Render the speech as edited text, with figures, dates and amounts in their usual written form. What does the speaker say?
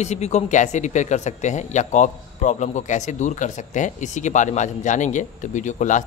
PCB को हम कैसे रिपेयर कर सकते हैं या कॉक प्रॉब्लम को कैसे दूर कर सकते हैं, इसी के बारे में आज हम जानेंगे। तो वीडियो को लास्ट।